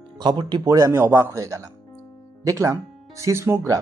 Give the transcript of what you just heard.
খবরটি পড়ে আমি অবাক হয়ে গেলাম। দেখলাম সিসমোগ্রাফ।